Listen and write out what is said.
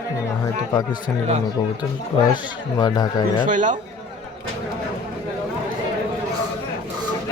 হয়তো পাকিস্তানি কোনো কবুতর ক্রস বা ঢাকাইয়া।